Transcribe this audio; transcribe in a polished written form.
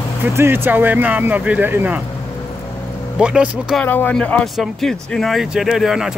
Fi teacher weh him nuh have no video inna. But just because dat one deh have some kids inna it, yuh deh deh and a